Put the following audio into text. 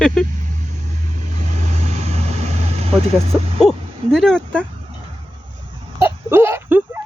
어디 갔어? 오, 내려왔다. 오.